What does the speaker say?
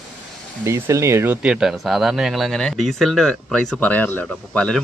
ഡീസലിന് 78 ആണ്. സാധാരണ ഞങ്ങളങ്ങനെ ഡീസലിന്റെ പ്രൈസ് പറയാറില്ല കേട്ടോ. അപ്പോൾ പലരും